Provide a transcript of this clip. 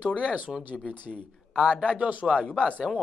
Nítorí ẹ̀sùn jìbìtì, adájọ́ sọ Àyùbá sẹ́wọ̀n.